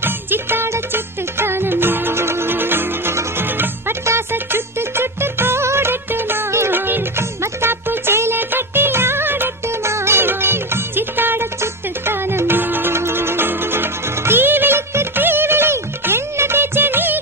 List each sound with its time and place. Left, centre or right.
0.0 s music: right
9.8 s music: right